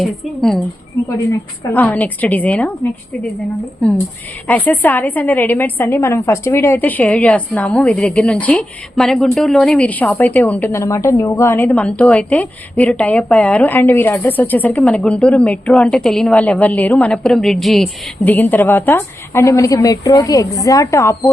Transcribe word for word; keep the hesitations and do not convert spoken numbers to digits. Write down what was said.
వచ్చేసి ఇంకోటి next colour. Next design. Next design అండి. SS saris and readymades అండి. మనం ఫస్ట్ వీడియో అయితే షేర్ చేస్తున్నాము వీరి దగ్గర నుంచి. మన గుంటూరులోనే వీరి షాప్ అయితే ఉంటుందన్నమాట. న్యూగా అనేది మనతో అయితే వీరు టైఅప్ అయ్యారు. అండ్ వీరి అడ్రస్ వచ్చేసరికి మన గుంటూరు మెట్రో అంటే తెలియని వాళ్ళు ఎవరు లేరు. మణప్పురం బ్రిడ్జి దిగిన తర్వాత అండ్ మనకి మెట్రోకి ఎగ్జాక్ట్ ఆపోజిట్.